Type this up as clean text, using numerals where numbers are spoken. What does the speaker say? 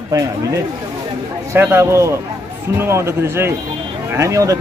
पायौँ हामीले। सायद अब सुन्नुमा आउँदाखेरि चाहिँ हामी आउँदाखेरि।